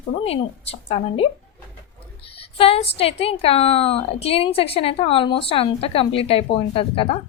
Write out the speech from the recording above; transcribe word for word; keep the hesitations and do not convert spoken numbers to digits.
ఇప్పుడు నేను చెప్తానండి. ఫస్ట్ అయితే ఇంకా క్లీనింగ్ సెక్షన్ అయితే ఆల్మోస్ట్ అంతా కంప్లీట్ అయిపోయి ఉంటుంది కదా.